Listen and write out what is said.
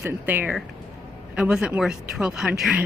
There. It wasn't worth 1200.